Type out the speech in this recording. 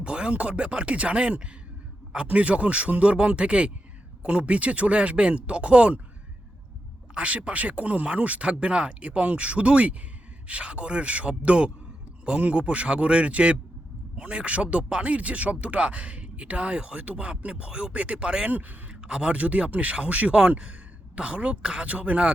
ভয়ঙ্কর ব্যাপার কি জানেন? আপনি যখন সুন্দরবন থেকে কোনো বিচে চলে আসবেন তখন আশেপাশে কোনো মানুষ থাকবে না এবং শুধুই সাগরের শব্দ, বঙ্গোপসাগরের যে অনেক শব্দ, পানির যে শব্দটা, এটাই হয়তোবা আপনি ভয়ও পেতে পারেন। আবার যদি আপনি সাহসী হন তাহলেও কাজ হবে না।